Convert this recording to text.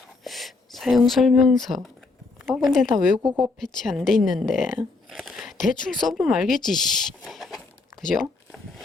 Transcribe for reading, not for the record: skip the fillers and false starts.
사용 설명서. 근데 나 외국어 패치 안 돼 있는데. 대충 써보면 알겠지, 씨. 그죠?